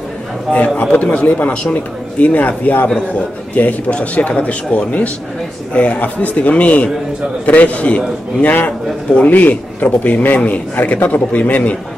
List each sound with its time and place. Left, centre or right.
0.5 s a man's voice: left